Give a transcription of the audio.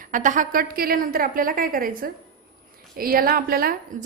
आता हा कट केल्यानंतर आपल्याला काय करायचं, याला आपल्याला.